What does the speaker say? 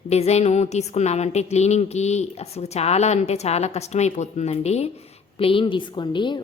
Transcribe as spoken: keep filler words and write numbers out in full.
Design తీసుకున్నామంటే క్లీనింగ్కి అసలు చాలా అంటే చాలా కష్టమైపోతుందండి. ప్లెయిన్ తీసుకోండి.